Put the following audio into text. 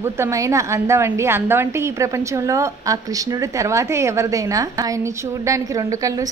అద్భుతమైన అందం అండి. అందం అంటే ఈ ప్రపంచంలో ఆ కృష్ణుడి తర్వాతే ఎవరిదైనా. ఆయన్ని చూడడానికి రెండు కళ్ళు.